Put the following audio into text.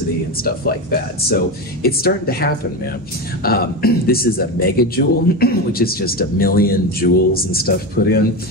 And stuff like that. So it's starting to happen, man. This is a megajoule, which is just 1 million joules and stuff put in.